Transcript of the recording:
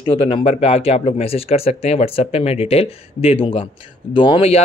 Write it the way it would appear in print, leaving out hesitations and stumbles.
हो तो नंबर पे आके आप लोग मैसेज कर सकते हैं, व्हाट्सएप पे मैं डिटेल दे दूंगा। दुआओं में याद।